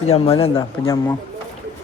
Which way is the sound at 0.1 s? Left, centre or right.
Centre.